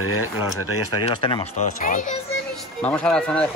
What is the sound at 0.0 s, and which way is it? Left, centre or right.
Speech, left.